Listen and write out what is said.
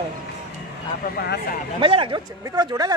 મજા રાખજો મિત્રો, જોડાયેલા.